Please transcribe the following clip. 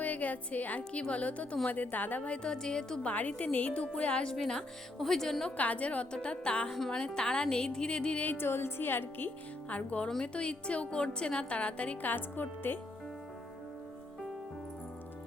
হয়ে গেছে। আর কি বলো তো, তোমাদের দাদা ভাই তো যেহেতু বাড়িতে নেই, দুপুরে আসবে না, ওই জন্য কাজের অতটা মানে তাড়া নেই, ধীরে ধীরেই চলছি আর কি। আর গরমে তো ইচ্ছেও করছে না তাড়াতাড়ি কাজ করতে।